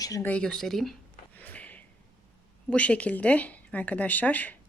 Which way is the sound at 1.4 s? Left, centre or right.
Left.